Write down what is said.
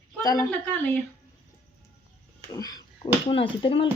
चला. कोण म्हणलं काल या? कुणाची तरी मला.